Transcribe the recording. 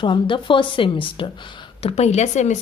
From the first semester. तर पहिल्या semester.